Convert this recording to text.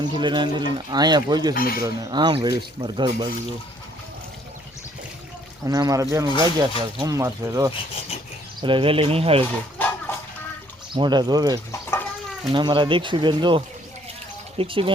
અહીંથી લઈને અહીંયા પહોંચ્યો છે મિત્રોને, આમ વળ્યું છે મારા ઘર બાજુ જો. અને અમારા બેનું જાગ્યા છે, આજ સોમવાર છે જો, એટલે વહેલી નિહાળે છે, મોઢા ધોવે છે. અને અમારા દીક્ષુબેન જો, દીક્ષુબેન.